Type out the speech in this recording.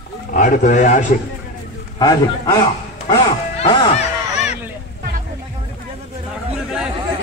അടുത്തതായി ആഷിഖ്. ആഷിഖ് ആ ആ ആ.